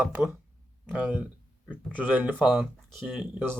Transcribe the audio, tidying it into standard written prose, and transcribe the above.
Bu. Yani 350 falan ki yazı.